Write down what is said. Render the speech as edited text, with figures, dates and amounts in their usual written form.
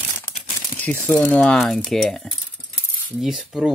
Ci sono anche gli sprue.